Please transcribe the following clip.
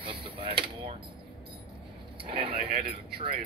Up the back more. And then they added a tray.